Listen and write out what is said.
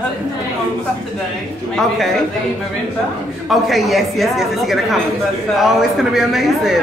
On Saturday, maybe Okay. For the marimba. Okay, yes, you're gonna come. Oh, it's gonna be amazing.